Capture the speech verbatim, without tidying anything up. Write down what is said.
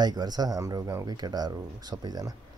बाइकहरू छ हाम्रो गाउँकै केटाहरू सबैजना।